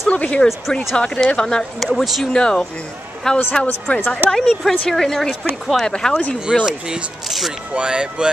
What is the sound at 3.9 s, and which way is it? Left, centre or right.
Speech, left.